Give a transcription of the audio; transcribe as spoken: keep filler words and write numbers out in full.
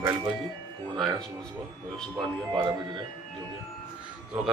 Bell बजी, phone आया सुबह सुबह, मतलब सुबह नहीं है, बारह बज रहे हैं जो भी है। तो।